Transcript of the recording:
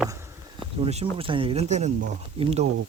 오늘 신불산이 이런 데는 뭐 임도.